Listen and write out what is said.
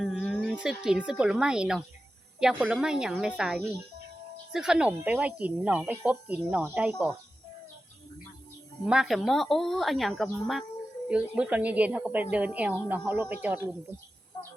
ซื้อกิ๋น ซื้อผลไม้เนาะ อยากผลไม้หยังแม่สายนี่ ซื้อขนมไปไว้กิ๋นเนาะ ไว้คบกิ๋นเนาะ ได้ก่อ มักแหมหม้อ โอ้ อะหยังก็มัก เดี๋ยวบึดก่อนเย็นๆ เฮาก็ไปเดินแอ่วเนาะ เอารถไปจอดลุ่มปู๊น